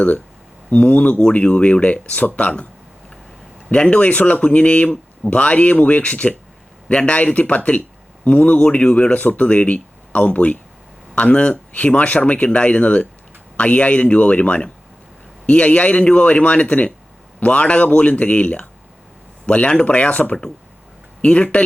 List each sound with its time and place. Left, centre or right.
0.7 s speech: left
3.7 s speech: left
9.1 s speech: left